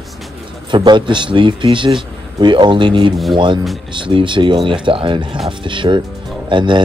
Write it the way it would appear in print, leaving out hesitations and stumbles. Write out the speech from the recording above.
For both the sleeve pieces, we only need one sleeve, so you only have to iron half the shirt. And then